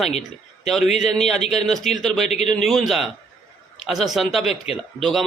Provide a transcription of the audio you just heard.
सांगितले. त्यावर वीज यांनी अधिकारी नसतील तर बैठकीतून निघून जा असा संताप व्यक्त केला. दोघांमध्ये.